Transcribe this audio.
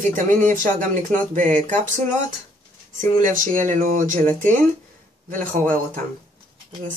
ויטמין E אפשר גם לקנות בקפסולות, שימו לב שיהיה ללא ג'לטין, ולחורר אותם.